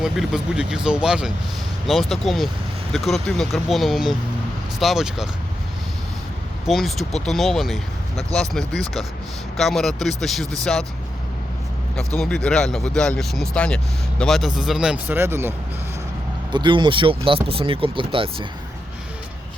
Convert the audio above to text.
Автомобіль без будь-яких зауважень. На ось такому декоративно-карбоновому вставочках. Повністю потонований, на класних дисках, камера 360. Автомобіль реально в ідеальнішому стані. Давайте зазирнемо всередину, подивимося, що в нас по самій комплектації.